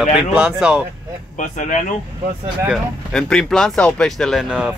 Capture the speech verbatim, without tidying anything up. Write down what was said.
Prim plan sau... Băsăleanu? Băsăleanu. În prim plan sau peștele în